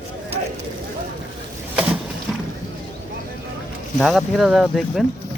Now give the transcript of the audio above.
ঢাকা থেকে যারা দেখবেন।